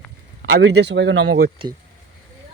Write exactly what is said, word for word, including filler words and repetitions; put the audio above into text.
আবিরদের সবাইকে নম করতে।